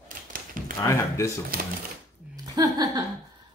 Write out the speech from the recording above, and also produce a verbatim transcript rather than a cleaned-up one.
I have discipline.